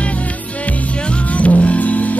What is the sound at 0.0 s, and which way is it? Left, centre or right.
Music, left.